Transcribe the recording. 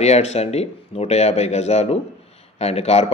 Yards అండి, 150 గజాలు and car.